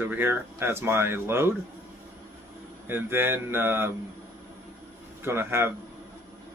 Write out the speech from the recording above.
Over here as my load, and then going to have